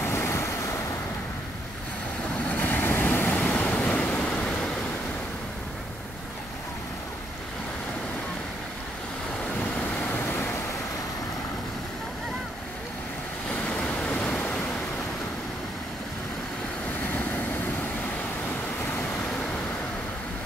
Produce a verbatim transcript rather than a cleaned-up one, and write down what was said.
(no speech)